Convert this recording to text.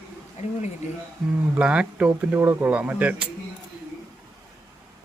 അടിപൊളിയല്ലേ? ബ്ലാക്ക് ടോപ്പിന്റെ കൂടെ കൊള്ളാം മറ്റേ.